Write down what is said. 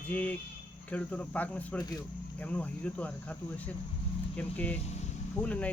જે ખેડૂતોનો પાક નિષ્ફળ ગયો એમનું હૈયું તો હરખાતું હશે ને, કેમ કે ફૂલ નહીં.